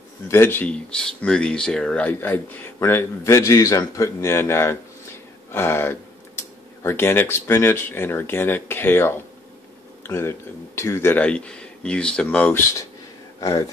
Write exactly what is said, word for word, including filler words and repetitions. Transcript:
Veggie smoothies there. I, I when I veggies, I'm putting in uh, uh, organic spinach and organic kale, the two that I use the most. Uh,